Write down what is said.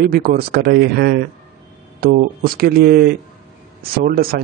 भी कोर्स कर रहे हैं तो उसके लिए सोल्ड।